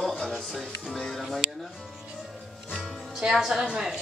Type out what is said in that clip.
A las 6:30 de la mañana. Llega ya a las 9.